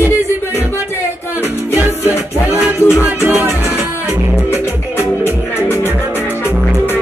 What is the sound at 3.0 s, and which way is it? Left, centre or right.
Music, right.